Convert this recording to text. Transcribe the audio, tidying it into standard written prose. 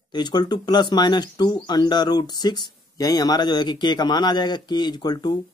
तो equal to plus minus 2 under root 6, यही हमारा जो है कि के का मान आ जाएगा, के इक्वल टू।